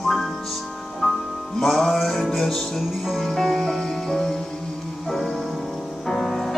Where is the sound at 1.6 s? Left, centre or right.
Centre.